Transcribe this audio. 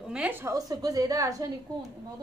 القماش. هقص الجزء ده عشان يكون الموضوع.